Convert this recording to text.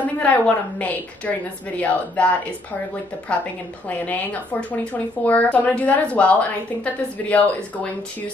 Something that I want to make during this video that is part of like the prepping and planning for 2024. So I'm gonna do that as well, and I think that this video is going to